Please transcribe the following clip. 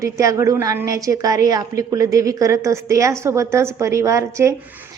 रित्या घडवून आणण्याचे कार्य आपली कुलदेवी करत असते. यासोबतच परिवारचे.